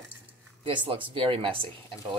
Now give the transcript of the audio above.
This looks very messy, and believe